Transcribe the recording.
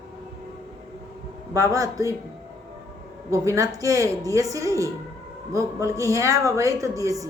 বাবা তুই গোপীনাথকে দিয়েছিলি ভোগ? বলে কি হ্যাঁ বাবা এই তো দিয়েছি।